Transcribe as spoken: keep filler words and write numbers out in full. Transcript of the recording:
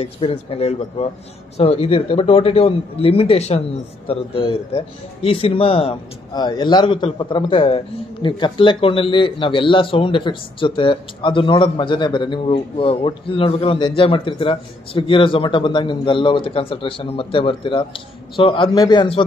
Experience ಮೇಲೆ ಹೇಳ್ಬೇಕು. So ಇದಿರುತ್ತೆ. But O T T ಒಂದು ಲಿಮಿಟೇಷನ್ಸ್ ಥರದ್ದು ಇರುತ್ತೆ. ಈ ಸಿನಿಮಾ ಎಲ್ಲರಿಗೂ ತಲುಪೋ ಥರ, ಮತ್ತು ನೀವು ಕತ್ಲೆ ಕೋಣೆಯಲ್ಲಿ ನಾವೆಲ್ಲ ಸೌಂಡ್ ಎಫೆಕ್ಟ್ಸ್ ಜೊತೆ ಅದು ನೋಡೋದು ಮಜಾನೇ ಬೇರೆ. ನೀವು O T T ನೋಡ್ಬೇಕಾದ್ರೆ ಒಂದು ಎಂಜಾಯ್ ಮಾಡ್ತಿರ್ತೀರಾ, ಸ್ವಿಗ್ಗಿ ಝೊಮ್ಯಾಟೊ ಬಂದಾಗ ನಿಮ್ದು ಅಲ್ಲೋಗುತ್ತೆ ಕಾನ್ಸಂಟ್ರೇಷನ್, ಮತ್ತೆ ಬರ್ತೀರಾ. ಸೊ ಅದು ಮೇ ಬಿ ಅನ್ಸ್ಬೋದು.